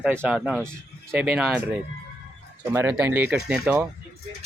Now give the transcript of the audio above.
Tayo sa ano, 700. So mayroon tayong Lakers nito.